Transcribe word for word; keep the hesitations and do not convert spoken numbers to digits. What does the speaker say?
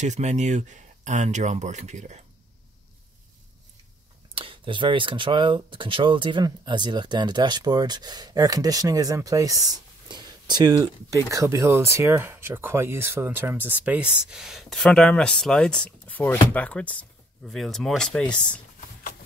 Bluetooth menu and your onboard computer. There's various control controls even as you look down the dashboard. Air conditioning is in place. Two big cubby holes here, which are quite useful in terms of space. The front armrest slides forwards and backwards, reveals more space.